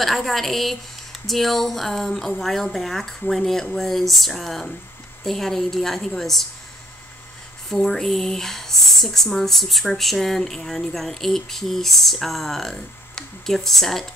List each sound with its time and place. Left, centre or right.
0.0 s speech: centre
7.7 s speech: centre